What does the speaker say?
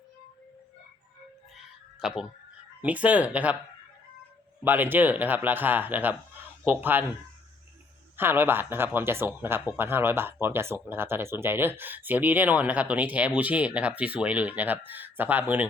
ครับผม มิกเซอร์นะครับ Behringer นะครับราคานะครับ6,500 บาทนะครับพร้อมจะส่งนะครับ6,500 บาทพร้อมจะส่งนะครับถ้าใครสนใจเด้อเสียงดีแน่นอนนะครับตัวนี้แท้บูเช่นะครับสวยๆเลยนะครับสภาพมือหนึ่ง